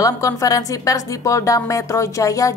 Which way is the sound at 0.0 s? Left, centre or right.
Left.